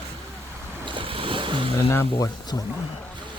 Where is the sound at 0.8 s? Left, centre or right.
Right.